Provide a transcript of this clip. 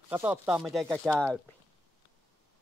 Katsotaan mitenkä käypi.